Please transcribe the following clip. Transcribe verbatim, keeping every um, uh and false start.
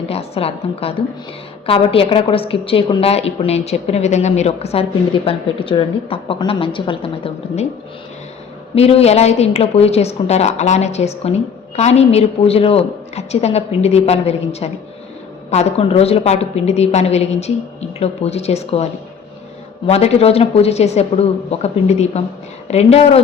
అంటే అస్సలు అర్థం కాదు. కాబట్టి ఎక్కడ కూడా స్కిప్ చేయకుండా ఇప్పుడు నేను చెప్పిన విధంగా మీరు ఒక్కసారి పిండి దీపాన్ని పెట్టి చూడండి, తప్పకుండా మంచి ఫలితం అయితే ఉంటుంది. మీరు ఎలా అయితే ఇంట్లో పూజ చేసుకుంటారో అలానే చేసుకొని, కానీ మీరు పూజలో ఖచ్చితంగా పిండి దీపాన్ని వెలిగించాలి. పదకొండు రోజుల పాటు పిండి దీపాన్ని వెలిగించి ఇంట్లో పూజ చేసుకోవాలి. మొదటి రోజున పూజ చేసేప్పుడు ఒక పిండి దీపం, రెండవ రోజు.